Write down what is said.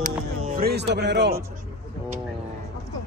Φρύζ το νερό.